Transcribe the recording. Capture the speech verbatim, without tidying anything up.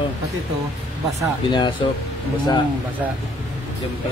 Pati ito, basa. Pinasok, basa. Mm, basa. Diyan pala.